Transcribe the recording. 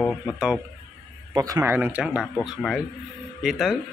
ម៉ូតូពណ៌ខ្មៅហ្នឹងអញ្ចឹងបាទពណ៌ខ្មៅនិយាយទៅ។